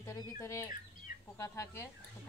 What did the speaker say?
ভিতরে ভিতরে পোকা থাকে।